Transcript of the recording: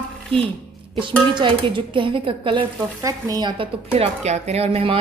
की कश्मीरी चाय के जो कहवे का कलर परफेक्ट नहीं आता तो फिर आप क्या करें। और मेहमान।